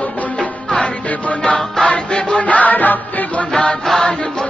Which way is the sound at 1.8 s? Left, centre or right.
Left.